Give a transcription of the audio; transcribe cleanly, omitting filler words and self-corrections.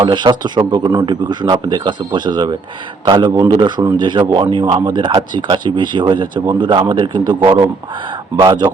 তাহলে স্বাস্থ্য সম্পর্কে নোটিফিকেশন আপনাদের কাছে পৌঁছে যাবে। তাহলে বন্ধুরা শুনুন, যেসব অনিয়ম আমাদের হাঁচি কাশি বেশি হয়ে যাচ্ছে। বন্ধুরা, আমাদের কিন্তু গরম বা যখন